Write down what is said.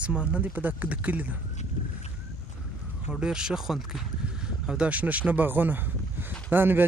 اسمان نه دی، په د کلي ده او ډېر ښه خوند کوي. او دا شنه شنه باغونه دا. بیا.